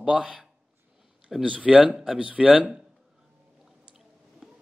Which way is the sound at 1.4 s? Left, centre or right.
Right.